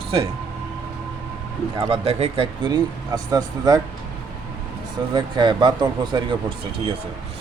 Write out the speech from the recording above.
আবার দেখাই, কাজ করি, আস্তে আস্তে যাক, আস্তে আস্তে যাক। হ্যাঁ, ভাত অল্প সারিকে পড়ছে, ঠিক আছে।